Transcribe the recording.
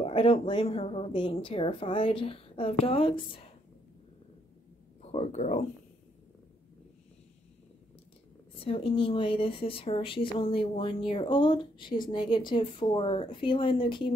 I don't blame her for being terrified of dogs. Poor girl. So anyway, this is her. She's only 1 year old. She's negative for feline leukemia.